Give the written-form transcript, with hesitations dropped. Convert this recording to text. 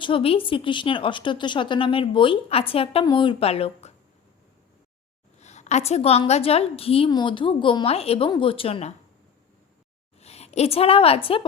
ছবি, শ্রীকৃষ্ণের অষ্টোত্তর শতনামের বই, আছে একটা ময়ূর পালক, আছে গঙ্গা জল, ঘি, মধু, গোময় এবং গোচনা। এছাড়াও আছে।